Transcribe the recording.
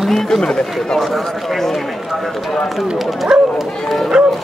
10 metriä takaisin.